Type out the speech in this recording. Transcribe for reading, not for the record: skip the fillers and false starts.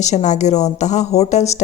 ಆಗಿರುವಂತಹ ಹೋಟೆಲ್.